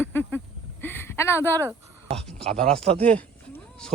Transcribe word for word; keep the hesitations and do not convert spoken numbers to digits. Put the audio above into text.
না ধরো। কাদা রাস্তাতে।